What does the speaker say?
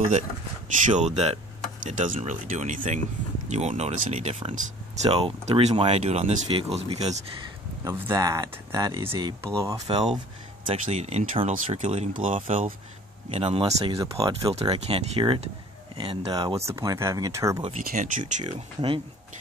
That showed that it doesn't really do anything. You won't notice any difference. So the reason why I do it on this vehicle is because of that. That is a blow-off valve. It's actually an internal circulating blow-off valve, and unless I use a pod filter, I can't hear it. And what's the point of having a turbo if you can't choo-choo, right?